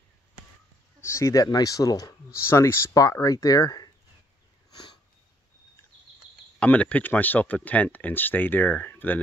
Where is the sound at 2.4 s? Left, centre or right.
Left.